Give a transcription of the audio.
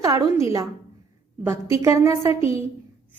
काढून दिला. भक्ती करण्यासाठी.